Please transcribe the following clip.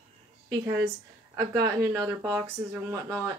Because I've gotten in other boxes and whatnot.